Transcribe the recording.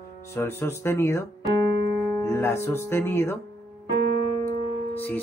Sol sostenido, La sostenido, Si.